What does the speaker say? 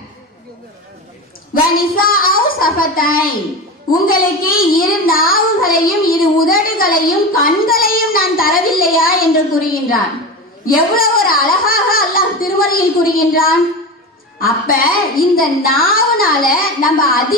உங்களுக்கு இரு நாவுகளையும் இரு உதடுகளையும் கண்களையும் நான் தரவில்லையா என்று கூறுகின்றான். எவ்வளவு ஒரு அழகாக அல்லாஹ் திருமறையில் கூறுகின்றான். அப்ப இந்த நாவுனால நம்ம